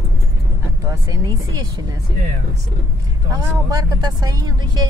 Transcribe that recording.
A tosse ainda insiste, né? É. Olha lá, o barco tá saindo, gente.